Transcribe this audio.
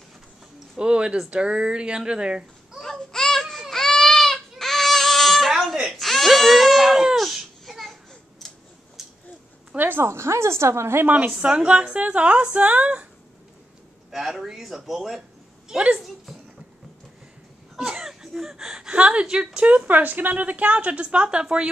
Oh, it is dirty under there. We found it! It was under the Woohoo! couch. There's all kinds of stuff on it. Hey, mommy's What else is under there? sunglasses. Awesome. Batteries, a bullet. What is... How did your toothbrush get under the couch? I just bought that for you.